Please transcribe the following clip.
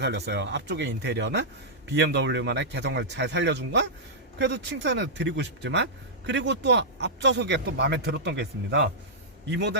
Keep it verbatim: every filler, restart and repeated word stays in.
살렸어요. 앞쪽의 인테리어는 비엠더블유만의 개성을 잘 살려준 건 그래도 칭찬을 드리고 싶지만, 그리고 또 앞좌석에 또 마음에 들었던 게 있습니다. 이 모델.